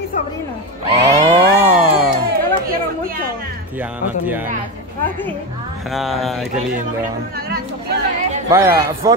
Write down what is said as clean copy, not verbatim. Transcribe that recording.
Mi sobrina. Oh. Yo la quiero mucho. Tiana, Tiana. Ah, sí. Ay, qué lindo. Vaya, foto.